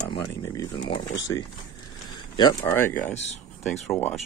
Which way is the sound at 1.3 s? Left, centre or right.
Left.